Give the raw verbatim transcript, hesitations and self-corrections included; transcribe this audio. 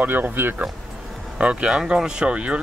Your vehicle. Okay, I'm gonna show you.